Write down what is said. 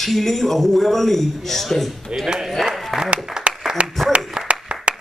She leave or whoever leave, stay. Amen. And pray.